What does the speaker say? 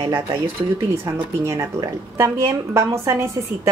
De lata. Yo estoy utilizando piña natural. También vamos a necesitar